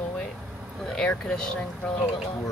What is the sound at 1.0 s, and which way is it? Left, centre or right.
Speech, centre.